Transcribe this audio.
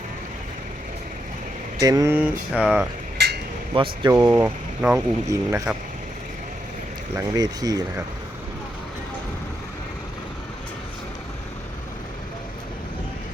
เต็นท์ บอสโจ น้องอุ๋งอิงนะครับ หลังเวทีนะครับ